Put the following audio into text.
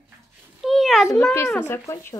Нет, мама. Песня закончилась.